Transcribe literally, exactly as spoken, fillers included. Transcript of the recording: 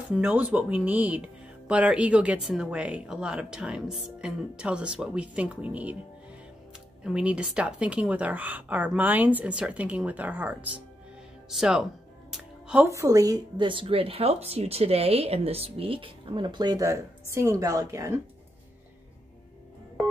Knows what we need, but our ego gets in the way a lot of times and tells us what we think we need. And we need to stop thinking with our, our minds and start thinking with our hearts. So hopefully this grid helps you today and this week. I'm gonna play the singing bell again.